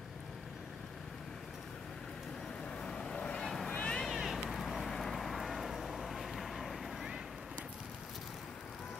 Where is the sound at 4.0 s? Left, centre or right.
Centre.